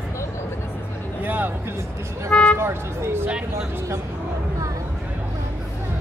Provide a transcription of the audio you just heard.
Yeah, because this is their first car, so it's the second largest company.